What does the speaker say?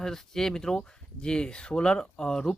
છે મિત્રો, જે સોલર રૂફ.